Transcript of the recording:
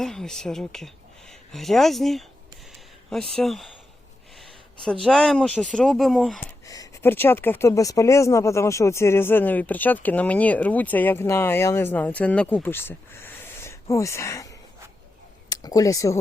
Ось руки грязні. Ось. Саджаємо, щось робимо. В перчатках то бесполезно, тому що ці резинові перчатки на мені рвуться, як на, я не знаю, це не накупишся. Ось. Коля сьогодні.